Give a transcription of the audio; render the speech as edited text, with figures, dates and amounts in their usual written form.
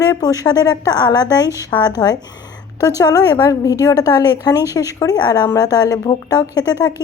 প্রসাদের একটা আলাদাই স্বাদ হয়। তো চলো এবার ভিডিওটা তাহলে এখানেই শেষ করি, আর আমরা তাহলে ভোগটাও খেতে থাকি।